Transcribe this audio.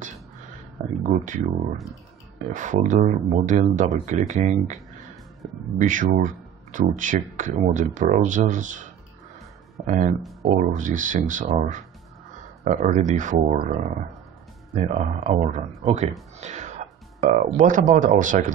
And go to your folder, model, double clicking. Be sure to check model browsers, and all of these things are ready for our run. Okay, what about our cycle?